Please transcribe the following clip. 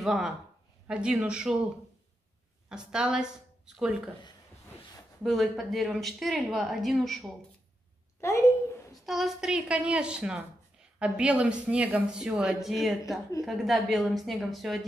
Два. Один ушел. Осталось сколько? Было под деревом 4 льва, один ушел. Три. Осталось 3, конечно. А белым снегом все одето. Когда белым снегом все одето?